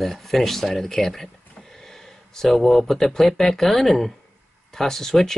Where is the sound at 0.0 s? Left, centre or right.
Centre.